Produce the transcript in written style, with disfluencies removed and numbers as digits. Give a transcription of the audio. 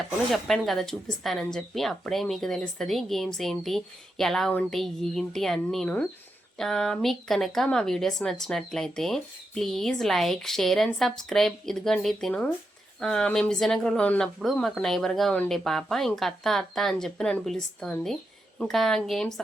చెప్పను, చెప్పాను కదా చూపిస్తానని చెప్పి, అప్పుడే మీకు తెలుస్తుంది గేమ్స్ ఏంటి, ఎలా ఉంటాయి ఏంటి అన్నీను. మీకు కనుక మా వీడియోస్ నచ్చినట్లయితే please like, share and subscribe. ఇదిగోండి తిను, మేము విజయనగరంలో ఉన్నప్పుడు మాకు నైబర్గా ఉండే పాప, ఇంకా అత్త అత్త అని చెప్పి నన్ను పిలుస్తోంది. ఇంకా గేమ్స్.